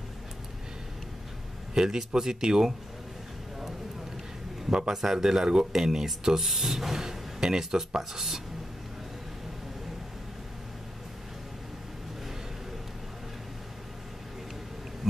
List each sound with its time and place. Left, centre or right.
1.7 s a man's voice: centre
4.6 s a man's voice: right
4.9 s speech: centre